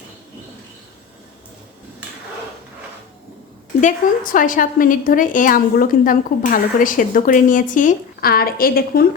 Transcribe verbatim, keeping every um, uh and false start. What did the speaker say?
দেখুন, ছয় সাত মিনিট ধরে এই আমগুলো কিন্তু আমি খুব ভালো করে সেদ্ধ করে নিয়েছি। আর এই দেখুন।